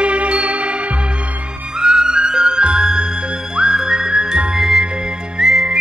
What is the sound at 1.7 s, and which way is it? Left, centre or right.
Music, right.